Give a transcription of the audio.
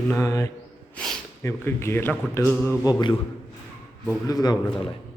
नाही, नेमकं गेला कुठं बबलू? बबलूच गावना झालाय.